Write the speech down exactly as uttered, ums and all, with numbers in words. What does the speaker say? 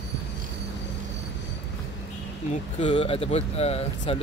Muka ataupun uh, selalu.